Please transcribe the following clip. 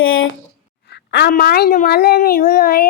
ஆமாம், இந்த மலை என்ன இவ்வளோ?